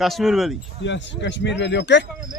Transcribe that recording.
Kashmir Valley. Yes, Kashmir Valley, okay.